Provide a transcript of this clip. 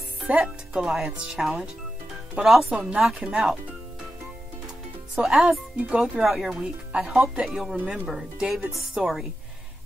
Accept Goliath's challenge, but also knock him out. So as you go throughout your week, I hope that you'll remember David's story.